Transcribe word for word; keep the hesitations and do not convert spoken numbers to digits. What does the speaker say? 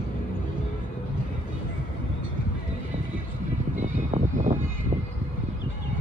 (no speech)